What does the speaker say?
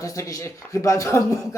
To jest jakieś chyba do.